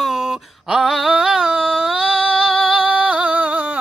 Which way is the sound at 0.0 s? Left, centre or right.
Centre.